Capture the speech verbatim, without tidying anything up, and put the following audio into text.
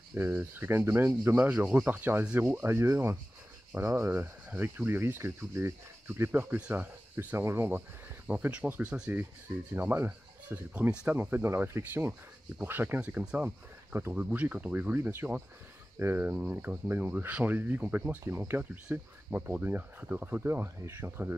Euh, ce serait quand même dommage de repartir à zéro ailleurs, voilà, euh, avec tous les risques, toutes les, toutes les peurs que ça, que ça engendre. Mais en fait, je pense que ça, c'est, c'est, c'est normal. Ça, c'est le premier stade en fait dans la réflexion. Et pour chacun, c'est comme ça. Quand on veut bouger, quand on veut évoluer, bien sûr, hein. Euh, quand même on veut changer de vie complètement, ce qui est mon cas, tu le sais, moi pour devenir photographe-auteur, et je suis en train de